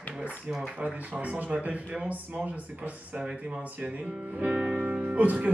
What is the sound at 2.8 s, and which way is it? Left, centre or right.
Speech, right.